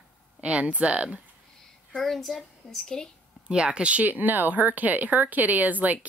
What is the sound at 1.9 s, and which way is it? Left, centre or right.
A woman's voice, centre.